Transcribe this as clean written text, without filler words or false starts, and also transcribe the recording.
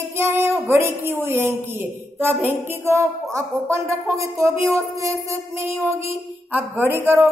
क्या है, वो घड़ी की हुई हैंकी है। तो आप हैंकी को आप ओपन रखोगे तो भी वो स्क्वायर शेप में ही होगी, आप घड़ी करोगे।